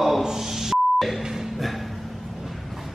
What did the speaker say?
Oh, shit.